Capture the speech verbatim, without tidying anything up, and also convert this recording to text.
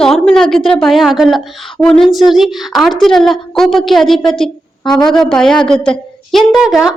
Normal ಆಗಿದ್ರೆ ಭಯ ಆಗಲ್ಲ, ಒಂದೊಂದ್ಸರಿ ಆಡ್ತಿರಲ್ಲ ಕೋಪಕ್ಕೆ ಅಧಿಪತಿ, ಆವಾಗ ಭಯ ಆಗುತ್ತೆ ಎಂದಾಗ.